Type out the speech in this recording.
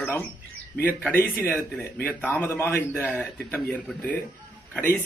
வருடம் மிக கடைசி நேரத்தில் மிக தாமதமாக இந்த திட்டம் ஏற்பட்டு கடைசி.